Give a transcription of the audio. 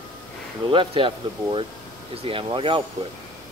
And the left half of the board is the analog output.